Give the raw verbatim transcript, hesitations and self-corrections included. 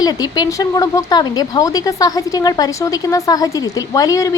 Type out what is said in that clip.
എത്തി പെൻഷൻ ഗുണഭോക്താവിന്റെ ഭൗതിക സാഹചര്യങ്ങൾ പരിശോധിക്കുന്ന സാഹചര്യത്തിൽ വലിയൊരു.